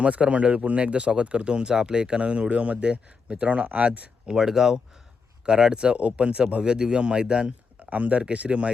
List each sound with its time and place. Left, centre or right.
0.0 s speech: right
4.3 s speech: centre
7.8 s speech: right